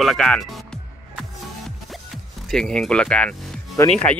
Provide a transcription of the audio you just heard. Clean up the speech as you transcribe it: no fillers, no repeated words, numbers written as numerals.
ลการ เสี่ยงเฮงกลการ ตัวนี้ขาย